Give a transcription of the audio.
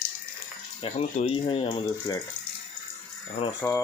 এখনও তৈরি হয়নি আমাদের ফ্ল্যাট, এখনও সব।